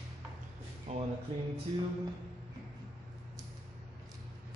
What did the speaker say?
I want a clean tube.